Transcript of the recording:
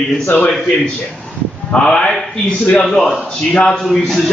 颜色会变浅。好，来第四个叫做其他注意事项。